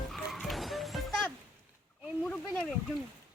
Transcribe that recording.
ওস্তাদ, এই মুরব্বী নেবে জমি।